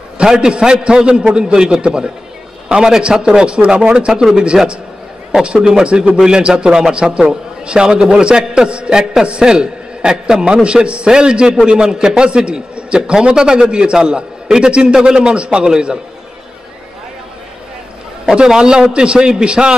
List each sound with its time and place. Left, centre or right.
0.2 s a man's voice: right
3.0 s speech: right
4.1 s a man's voice: centre
5.4 s a man's voice: right
18.2 s a sound: right
18.6 s a man's voice: right